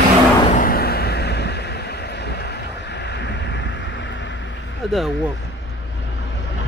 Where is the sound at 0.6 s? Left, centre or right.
Left.